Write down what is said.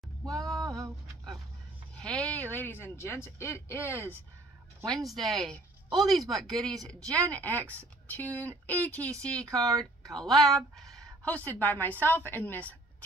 Whoa. Oh. Hey, ladies and gents, it is Wednesday. Oldies but Goodies Gen X Toon ATC card collab, hosted by myself and Miss